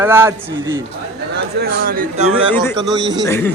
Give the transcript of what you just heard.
അതാ ചിരി. ഇത്.